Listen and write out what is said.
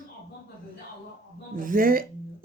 Ve